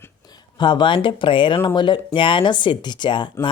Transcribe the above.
ഭവാന്റെ പ്രേരണ മൂലം ജ്ഞാനം സിദ്ധിച്ച.